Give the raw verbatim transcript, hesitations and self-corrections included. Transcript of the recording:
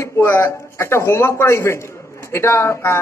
একটা হোমওয়ার্ক করা ইভেন্ট এটা।